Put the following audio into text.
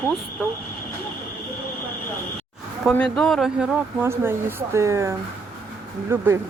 Капусту. Помідор, огірок можна їсти в будь-яких.